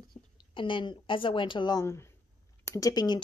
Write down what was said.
And then as I went along, dipping